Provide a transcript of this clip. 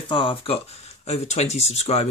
Far, I've got over 20 subscribers.